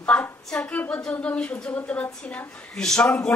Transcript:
বাচ্চাকে পর্যন্ত আমি সহ্য করতে পারছি না। ঈশান।